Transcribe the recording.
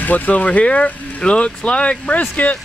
What's over here? Looks like brisket.